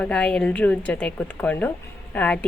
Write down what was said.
ಎಲ್ಲರೂ ಜೊತೆ ಕೂತ್ಕೊಂಡು.